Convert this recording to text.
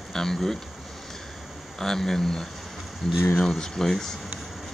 I'm good. I'm in, do you know this place?